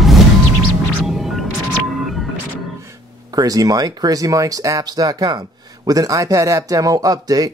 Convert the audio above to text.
Crazy Mike, CrazyMikesApps.com, with an iPad app demo update.